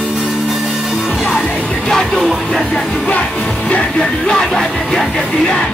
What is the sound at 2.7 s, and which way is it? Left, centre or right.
Music, left.